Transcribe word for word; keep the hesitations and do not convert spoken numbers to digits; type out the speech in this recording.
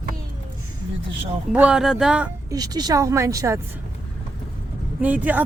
Wir dich auch. Bu arada ich dich auch, mein Schatz. Neydi?